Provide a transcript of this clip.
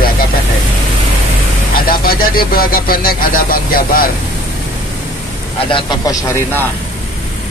Braga Pendek. Ada apa aja di Braga Pendek? Ada Bank Jabar, ada Toko Sarinah.